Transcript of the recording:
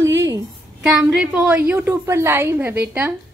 कैमरे पर यूट्यूब पर लाइव है बेटा।